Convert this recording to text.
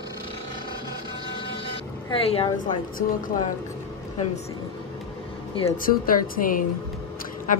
Hey y'all, it's like 2 o'clock. Let me see. Yeah, 2:13. I've